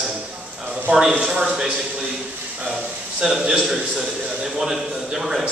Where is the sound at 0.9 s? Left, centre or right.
Right.